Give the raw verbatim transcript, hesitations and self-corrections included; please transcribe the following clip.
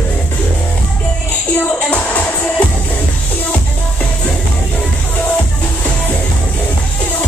You and my.